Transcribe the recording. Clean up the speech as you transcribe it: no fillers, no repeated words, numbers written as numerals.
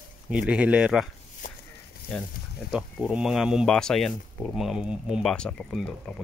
Hilera. Yan. Ito, puro mga Mombasa yan. Puro mga Mombasa papunta.